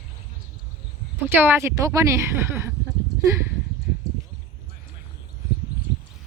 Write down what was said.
พวกเจ้าว่าสิตกบ่นี่